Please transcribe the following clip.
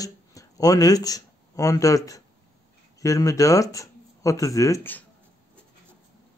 13, 14, 24, 33.